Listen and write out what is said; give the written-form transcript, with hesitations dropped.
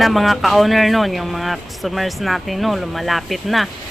Na mga ka-owner, no, yung mga customers natin, no, lumalapit na.